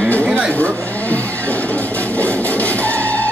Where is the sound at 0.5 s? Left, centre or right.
Left.